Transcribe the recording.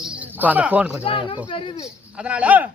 இப்போ அந்த ஃபோன் கொஞ்சம் வாங்க, போ. பெரியது. அதனால.